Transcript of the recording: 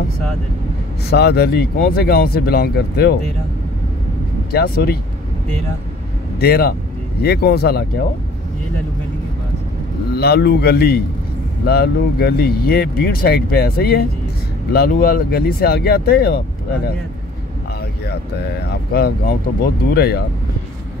साद अली। साद अली, कौन से गांव से बिलोंग करते हो? देरा। क्या सॉरी? देरा। देरा। ये कौन सा इलाका है? ये लालू गली के पास। लालू गली, लालू गली ये बीड़ साइड पे है, सही है? लालू गली से आगे आते हैं आप? आगे आता है। आपका गांव तो बहुत दूर है यार।